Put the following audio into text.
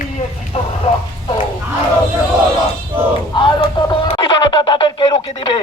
দিয়েছি তোর রক্ত, আরো দেব। জনতা তাদেরকে রুখে দিবে।